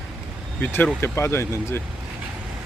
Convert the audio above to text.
위태롭게 빠져 있는지.